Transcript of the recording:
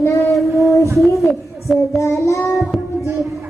Muhyimin. Segala puji.